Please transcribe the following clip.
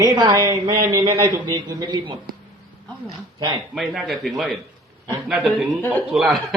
นี่ถ้าให้ไม่ให้มีเม็ดไอ้สุกดีคือเม็ดรีบหมด เอาเหรอ ใช่ ไม่น่าจะถึง101น่าจะถึงออกสุราษฎร์